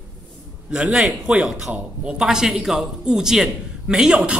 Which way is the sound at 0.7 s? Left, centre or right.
Centre.